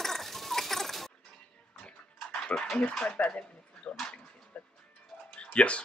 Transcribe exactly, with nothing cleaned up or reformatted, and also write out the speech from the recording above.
But I think it's quite bad even if you don't drink it. But Yes.